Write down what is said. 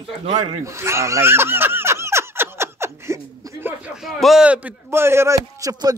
Nu ai râs. Bă, erai ce faci?